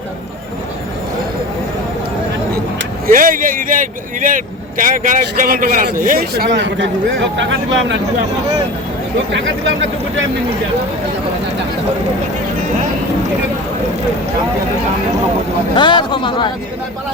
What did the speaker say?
এই ইলে টাকা যেমন তোমার আছে, এই সারা টাকা দিলাম না, দিলাম না। তোর টাকা দিলাম না, তোকে এমনি নিয়ে যা। হ্যাঁ।